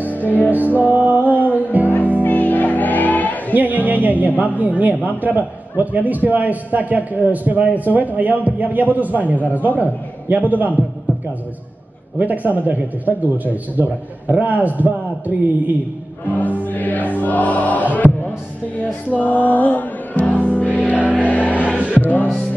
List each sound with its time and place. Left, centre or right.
0.5 s music: right
2.2 s music: left
3.5 s music: right
4.6 s a man's voice: right
12.2 s a man's voice: right
16.3 s music: left
19.1 s music: left
20.8 s music: right
21.3 s music: left